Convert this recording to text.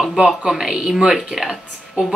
Bakom mig i mörkret. Och